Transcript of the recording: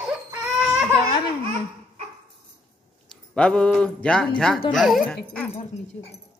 जा रहे हैं। बाबू जा जा जा, जा। नीचे उतर।